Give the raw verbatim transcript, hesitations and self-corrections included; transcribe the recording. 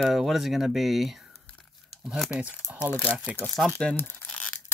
Uh, what is it gonna be? I'm hoping it's holographic or something.